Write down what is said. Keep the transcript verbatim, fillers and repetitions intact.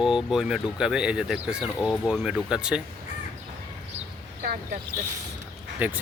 ও বইমে ঢুকাবে। এই যে দেখতেছেন, ও বইমে ঢুকাচ্ছে। দেখছেন।